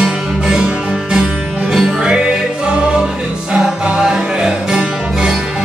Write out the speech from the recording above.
It parades on the hillside by the cattle.